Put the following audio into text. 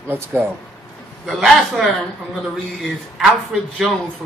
Let's go. The last one I'm going to read is Alfred Jones from